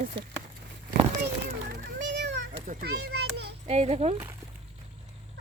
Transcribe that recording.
আচ্ছা, ঠিক আছে। এই দেখুন।